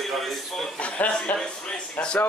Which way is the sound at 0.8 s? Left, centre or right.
Left.